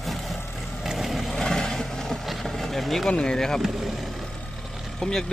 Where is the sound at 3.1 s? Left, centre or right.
Left.